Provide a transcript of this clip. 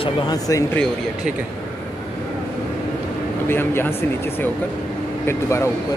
अच्छा, वहाँ से एंट्री हो रही है, ठीक है। अभी हम यहाँ से नीचे से होकर फिर दोबारा ऊपर।